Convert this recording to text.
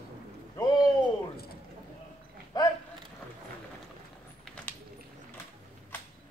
Jol. Fem.